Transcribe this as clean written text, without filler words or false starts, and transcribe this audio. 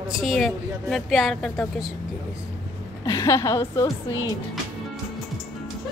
अच्छी है, मैं प्यार करता हूँ किशोर दीदी से। How so sweet.